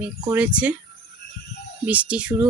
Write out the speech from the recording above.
মেঘ করেছে, বৃষ্টি শুরু।